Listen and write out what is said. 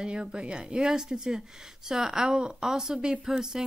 But yeah, you guys can see that. So I will also be posting.